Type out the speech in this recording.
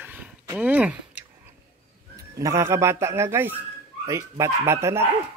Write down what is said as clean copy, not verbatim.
Nakakabata nga guys. Ay, bata na ako.